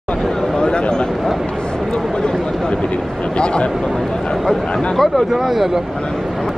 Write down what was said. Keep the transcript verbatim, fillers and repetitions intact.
Lebih lebih dekat umpamanya. Kọ́dọ̀ ti rán yẹn lọ.